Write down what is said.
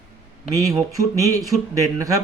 มี 6 ชุดนี้ชุดเด่นนะครับ